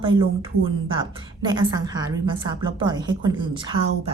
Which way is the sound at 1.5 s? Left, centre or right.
Centre.